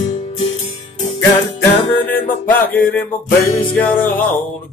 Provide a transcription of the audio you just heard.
I've got a diamond in my pocket and my baby's got a heart of